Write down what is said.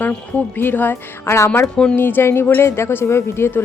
কারণ খুব ভিড় হয়। আর আমার ফোন নিয়ে যায়নি বলে দেখো সেভাবে ভিডিও।